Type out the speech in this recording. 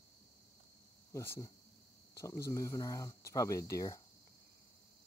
Listen, something's moving around. It's probably a deer.